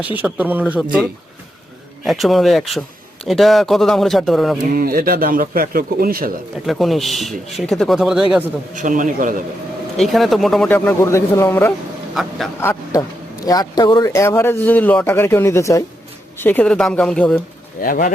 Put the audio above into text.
80, 70 মন হলে 70, 100 মন হলে 100। এটা কত দাম হলে ছাড়তে পারবেন আপনি? এটা দাম রাখবো 1,19,000। 1,19,000। সেক্ষেত্রে কথা বলার জায়গা আছে তো? সম্মানই করা যাবে। এইখানে তো মোটামুটি আপনার গরু দেখেছিলাম আমরা আটটা। আটটা। এই আটটা গরুর অ্যাভারেজ যদি লট আকারে কেউ নিতে চায়, সেক্ষেত্রে দাম কেমন কি হবে? এভারেজ।